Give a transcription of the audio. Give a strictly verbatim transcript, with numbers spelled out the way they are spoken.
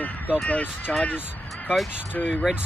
Gold Coast Chargers coach to Red.